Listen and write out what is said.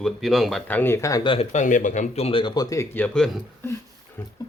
สูตรพี่น้องบัดถังนี่ข้างได้ให้ฟังแม่บังคำจุ่มเลยกับพ่อเทเกียเพื่อน